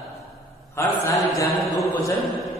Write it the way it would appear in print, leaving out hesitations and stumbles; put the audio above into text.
हर साल एग्जाम में दो क्वेश्चन।